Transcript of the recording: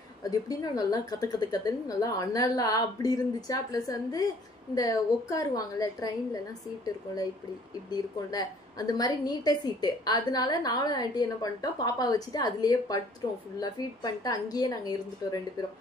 அது எப்படின்னா நல்லா கத்த கத்த கத்தன்னு நல்லா அனலா அப்படி இருந்துச்சா. ப்ளஸ் வந்து இந்த உட்காருவாங்கல்ல ட்ரெயின்லலாம் சீட்டு இருக்கும்ல, இப்படி இப்படி இருக்கும்ல, அந்த மாதிரி நீட்டாக சீட்டு. அதனால நானும் ஆண்டி என்ன பண்ணிட்டோம், பாப்பா வச்சுட்டு அதுலேயே படுத்துட்டோம். ஃபுல்லாக ஃபீட் பண்ணிட்டு அங்கேயே நாங்கள் இருந்துட்டோம் ரெண்டு பேரும்.